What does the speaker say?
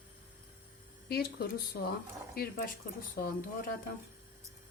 Bir kuru soğan, bir baş kuru soğan doğradım.